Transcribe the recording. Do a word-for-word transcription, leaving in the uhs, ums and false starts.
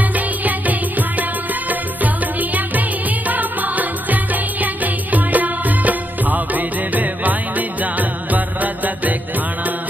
આવી રે વેવાઈની જાન વરરાજા દેખાણા.